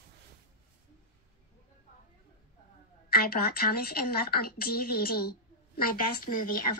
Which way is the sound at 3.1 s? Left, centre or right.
Left.